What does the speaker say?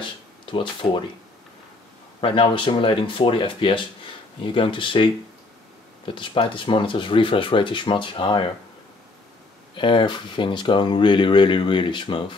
Towards 40. Right now we're simulating 40 FPS, and you're going to see that despite this monitor's refresh rate is much higher, everything is going really, really, really smooth.